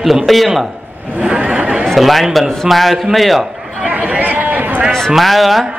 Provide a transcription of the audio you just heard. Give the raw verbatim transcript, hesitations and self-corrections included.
លំអៀង ស្រឡាញ់មិនស្មើគ្នា ស្មើហ៎?